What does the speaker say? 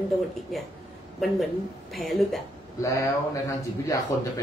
โดนอีกเนี่ย มันเหมือนแผลลึกอะ แล้วในทางจิตวิทยาคนจะเป็น